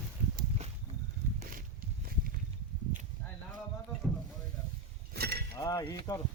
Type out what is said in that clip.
હા, એ કરો.